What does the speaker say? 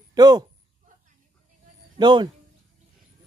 Two. Down.